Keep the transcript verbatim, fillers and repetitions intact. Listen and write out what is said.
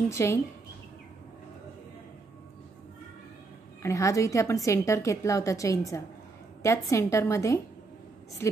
चैन आणि हा जो इथे आपण सेंटर घेतला होता चैनचा, त्याच सेंटरमध्ये स्लिप.